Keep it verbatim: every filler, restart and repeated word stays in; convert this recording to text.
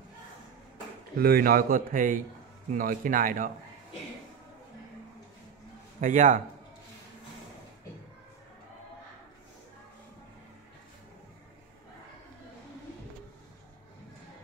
Lời nói của thầy nói khi này đó. Thấy chưa?